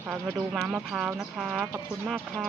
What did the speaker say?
พามาดูม้ามะพร้าวนะคะ ขอบคุณมากค่ะ